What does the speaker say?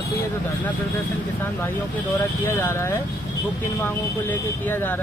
ये जो धरना प्रदर्शन किसान भाइयों के द्वारा किया जा रहा है वो किन मांगों को लेकर किया जा रहा है?